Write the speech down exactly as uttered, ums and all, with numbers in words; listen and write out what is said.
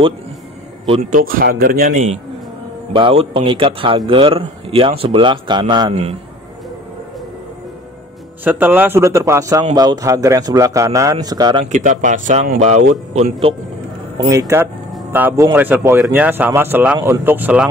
Untuk hagernya nih, baut pengikat hager yang sebelah kanan. Setelah sudah terpasang baut hager yang sebelah kanan, sekarang kita pasang baut untuk pengikat tabung reservoirnya sama selang untuk selang.